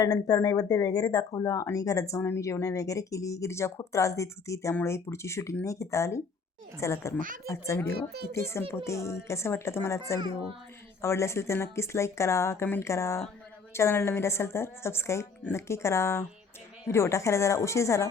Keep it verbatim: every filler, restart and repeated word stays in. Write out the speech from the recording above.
नंतर नैवेद्य वगैरे दाखवला आणि घरात जाऊन आम्ही जेवण वगैरे केली. गिरिजा खूप त्रास देत होती, त्यामुळे पुढची शूटिंग नाही घेता आली. चला तर मग आजचा व्हिडिओ इथे संपवते. कसं वाटलं तुम्हाला आजचा व्हिडिओ? आवडला असेल तर नक्कीच लाईक करा, कमेंट करा. चॅनल नवीन असेल तर सबस्क्राईब नक्की करा. व्हिडिओ टाकायला जरा उशीर झाला.